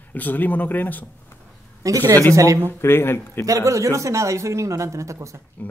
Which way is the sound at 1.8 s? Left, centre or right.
Right.